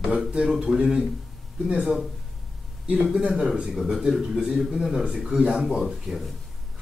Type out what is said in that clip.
몇 대로 돌리는 끝내서 1을 끝낸다 그랬으니까 몇 대를 돌려서 1을 끝낸다 그랬으니까 그 양과 어떻게 해야 돼?